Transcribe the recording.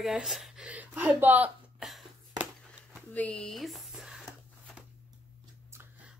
Guys, I bought these.